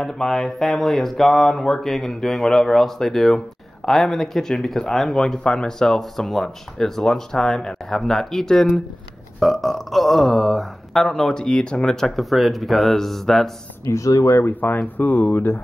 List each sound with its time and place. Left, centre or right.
0.0 s a sound: centre
5.4 s speech: centre
13.8 s speech: left
14.4 s speech: left